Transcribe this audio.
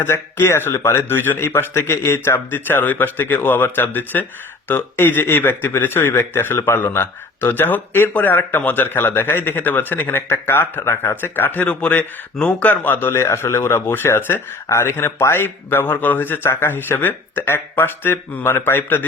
যাক কে আসলে পারে। দুইজন এই পাশ থেকে এই চাপ দিচ্ছে আর ওই পাশ থেকে ও আবার চাপ দিচ্ছে। তো এই যে এই ব্যক্তি পেরেছে, ওই ব্যক্তি আসলে পারলো না। তো যাই হোক, এরপরে আরেকটা মজার খেলা দেখাই। দেখতে পাচ্ছেন এখানে একটা কাঠ রাখা আছে, কাঠের উপরে নৌকার আদলে আসলে ওরা বসে আছে। আর এখানে পাইপ ব্যবহার করা হয়েছে চাকা হিসেবে। তো এক পাশে মানে পাইপটা।